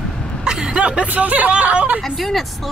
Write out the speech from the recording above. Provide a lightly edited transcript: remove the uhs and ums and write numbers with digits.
That was so slow. I'm doing it slow.